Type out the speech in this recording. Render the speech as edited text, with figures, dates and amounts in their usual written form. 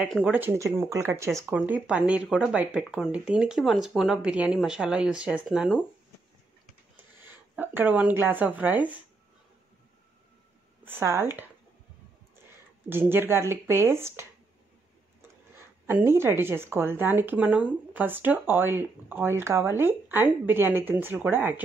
క్యారెట్ని కూడా చిన్న చిన్న ముక్కలు కట్ చేసుకోండి. పన్నీర్ కూడా బయట పెట్టుకోండి. దీనికి 1 spoon of biryani masala use చేస్తున్నాను. ఇక్కడ 1 glass of rice, salt, ginger garlic paste అన్నీ రెడీ చేసుకోవాలి. దానికి మనం ఫస్ట్ ఆయిల్ కావాలి అండ్ బిర్యానీ దినుసులు కూడా యాడ్.